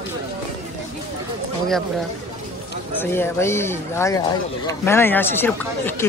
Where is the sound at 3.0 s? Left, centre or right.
Centre.